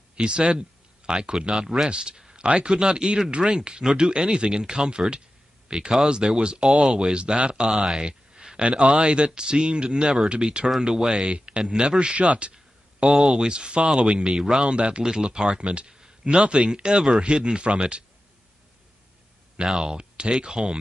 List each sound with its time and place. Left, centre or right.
0.1 s speech: right
3.4 s speech: centre
3.9 s speech: right
7.6 s speech: centre
8.4 s a sound: right
8.9 s speech: right
13.0 s speech: right
15.0 s speech: right
15.6 s speech: right
19.6 s speech: right